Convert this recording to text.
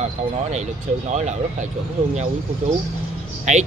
Câu nói này luật sư nói là rất là chuẩn luôn nha quý cô chú. Hãy.